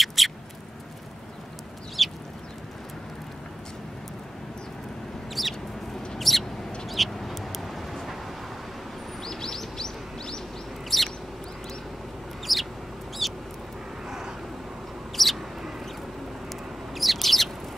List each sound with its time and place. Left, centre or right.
0.0 s a sound: centre
2.0 s chicken: centre
5.4 s chicken: centre
6.1 s mouse: centre
6.9 s duck: centre
9.2 s bird: centre
10.9 s bird: centre
12.5 s bird: centre
13.2 s duck: centre
14.0 s vehicle: centre
15.1 s bird: centre
16.9 s bird: centre